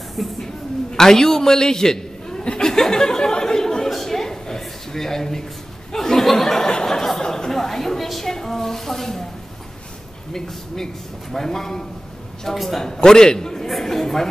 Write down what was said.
Are you Malaysian? Actually, I mix. No, are you Malaysian or foreigner? Mix, mix. My mom Pakistan. Korean. My